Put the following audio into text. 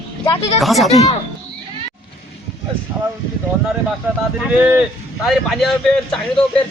कहाँ से आते हैं? শালা ধর না রে বাসটা, তাড়াতাড়ি রে, তাড়াতাড়ি পানি হবে, ফের চাকরি তো ফের।